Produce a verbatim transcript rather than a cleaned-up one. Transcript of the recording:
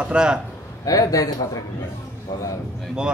खतरा। ए दाइ त खतरा।